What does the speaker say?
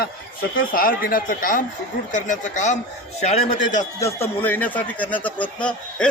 सकस आहार देण्याचं काम, सुदृढ करण्याचं काम, शाळेमध्ये जास्तीत जास्त मुलं येण्यासाठी करण्याचा प्रयत्न हे.